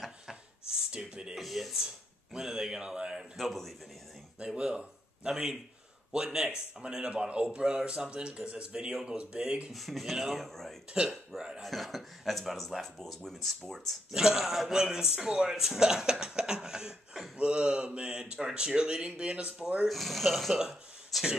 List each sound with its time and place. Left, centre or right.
0.0 s a sound: centre
0.9 s music: centre
1.3 s a man's voice: centre
3.3 s speech: centre
4.4 s speech: centre
9.7 s speech: centre
10.9 s a man's voice: centre
11.6 s speech: centre
14.1 s a man's voice: centre
17.4 s speech: right
19.9 s speech: centre